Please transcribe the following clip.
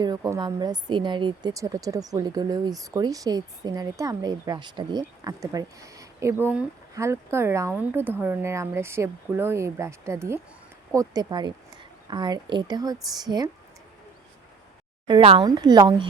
যেরকম আমরা সিনারিতে ছোটো ছোটো ফুলগুলো ইউজ করি, সেই সিনারিতে আমরা এই ব্রাশটা দিয়ে আঁকতে পারি এবং হালকা রাউন্ড ধরনের আমরা শেপগুলো এই ব্রাশটা দিয়ে করতে পারি। আর এটা হচ্ছে রাউন্ড লং।